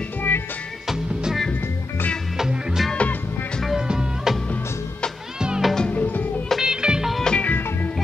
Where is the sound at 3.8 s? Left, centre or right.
Centre.